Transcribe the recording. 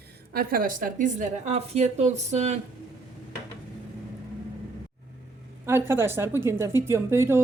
Arkadaşlar bizlere afiyet olsun. Arkadaşlar bugün de videom böyle.